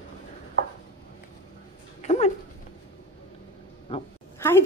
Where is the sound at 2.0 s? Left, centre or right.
Centre.